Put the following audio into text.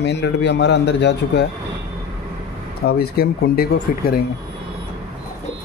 Main नट भी हमारा अंदर जा चुका है। अब इसके हम कुंडी को फिट करेंगे।